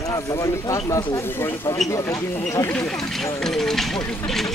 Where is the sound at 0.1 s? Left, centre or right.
Left.